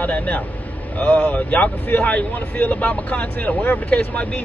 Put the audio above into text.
that now. Y'all can feel how you want to feel about my content or whatever the case might be.